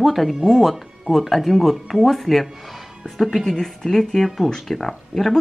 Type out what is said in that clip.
Работать один год после 150-летия Пушкина. И работать.